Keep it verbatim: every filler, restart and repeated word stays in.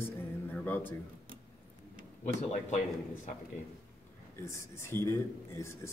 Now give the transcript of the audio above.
And they're about to. What's it like playing in this type of game? It's, it's heated. It's, it's